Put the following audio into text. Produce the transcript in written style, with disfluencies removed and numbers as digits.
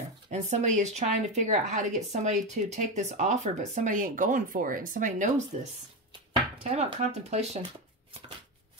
And somebody is trying to figure out how to get somebody to take this offer, but somebody ain't going for it. And somebody knows this. Tell me about contemplation.